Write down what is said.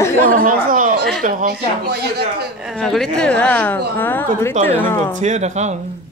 Kuv li twg, kuv li twg.